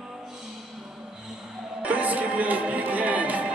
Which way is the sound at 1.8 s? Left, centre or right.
Right.